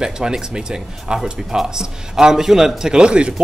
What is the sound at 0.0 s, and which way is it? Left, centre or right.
A man's voice, centre.